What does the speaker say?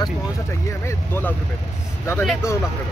Sponsor चाहिए हमें 2 लाख रुपए, ज़्यादा नहीं, 2 लाख रुपए।